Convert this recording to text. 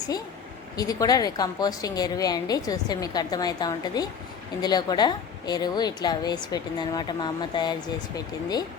ఇది కూడా కంపోస్టింగ్ ఎరువే అండి. చూస్తే మీకు అర్థమవుతూ ఉంటుంది. ఇందులో కూడా ఎరువు ఇట్లా వేసి పెట్టింది అనమాట, మా అమ్మ తయారు చేసి పెట్టింది.